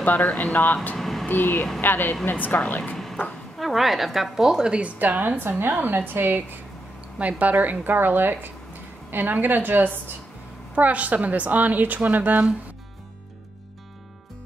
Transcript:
Butter and not the added minced garlic. All right, I've got both of these done. So now I'm going to take my butter and garlic and I'm going to just brush some of this on each one of them.